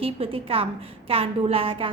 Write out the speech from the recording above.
ที่พฤติกรรมการดูแลการ